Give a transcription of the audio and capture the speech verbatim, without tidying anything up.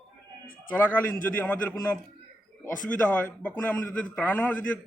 চলাকালীন যদি আমাদের কোনো অসুবিধা হয় বা কোনো আমাদের যদি প্রাণহানি যদি।